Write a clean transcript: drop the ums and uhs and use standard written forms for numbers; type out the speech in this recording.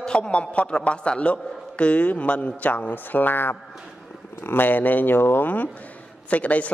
ធំបំផុតរបស់សត្វលោកគឺមិនចង់ស្លាប់មែនទេញោម? សេចក្តី។